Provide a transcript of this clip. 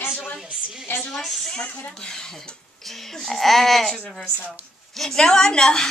Angela? Angela? Marqueta? She's taking pictures of herself. No, I'm not.